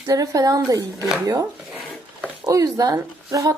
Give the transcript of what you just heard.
Falan da iyi geliyor. O yüzden rahat.